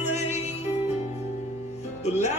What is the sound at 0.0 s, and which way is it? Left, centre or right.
Music, left.